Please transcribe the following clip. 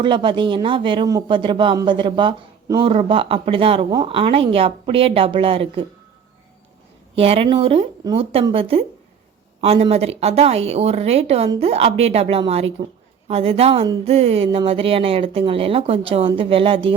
ஊரில் பார்த்தீங்கன்னா வெறும் 30 ரூபா, 50 ரூபா, 100 ரூபா அப்படி தான் இருக்கும். ஆனால் இங்கே அப்படியே டபுளாக இருக்குது. 200, 150 அந்த மாதிரி. அதான் ஒரு ரேட்டு வந்து அப்படியே டபுளாக மாறிக்கும். அதுதான் வந்து இந்த மாதிரியான இடத்துங்களெல்லாம் கொஞ்சம் வந்து விலை அதிகம்.